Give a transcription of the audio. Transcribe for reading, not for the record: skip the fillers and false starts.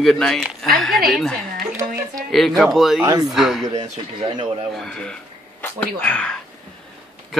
Good night. I'm gonna answer that. You want me to answer? Ate a couple of these. I'm really good at answering because I know what I want to. What do you want?